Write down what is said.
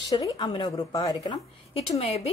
Tertiary amino group ആയിരിക്കണം. It may be.